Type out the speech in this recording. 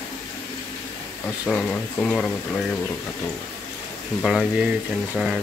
Assalamualaikum warahmatullahi wabarakatuh. Jumpa lagi di channel saya.